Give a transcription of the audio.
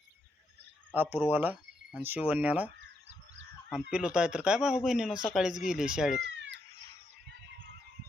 अपूर्वाला आणि शिवन्याला. आणि पिलूताई तर काय भाऊ बहिणीनं सकाळीच गेली शाळेत.